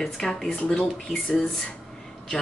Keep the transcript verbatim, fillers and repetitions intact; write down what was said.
It's got these little pieces.